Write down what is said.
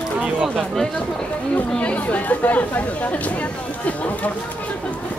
そうだね。